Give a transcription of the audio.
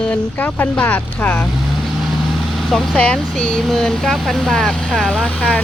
49,000 บาทค่ะ 249,000 บาทค่ะ ราคา